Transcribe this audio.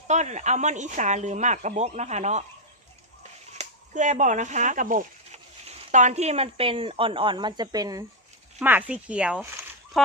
ต้นอัลมอนด์อีสานหรือหมากกระบกนะคะเนาะ คือแอร์บอกนะคะ กระบก ตอนที่มันเป็นอ่อนๆมันจะเป็น หมากสีเขียว